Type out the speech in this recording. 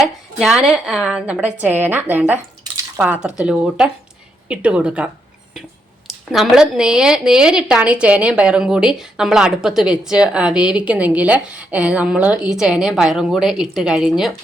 ഞാൻ നമ്മുടെ ചേന വേണ്ട പാത്രത്തിലോട്ട് ഇട്ട് കൊടുക്കാം. നമ്മൾ നേരിട്ടാണ് ഈ ചേനയും പയറും കൂടി നമ്മൾ അടുപ്പത്ത് വെച്ച് വേവിക്കുന്നെങ്കിൽ നമ്മൾ ഈ ചേനയും പയറും കൂടെ ഇട്ട് കഴിഞ്ഞ്.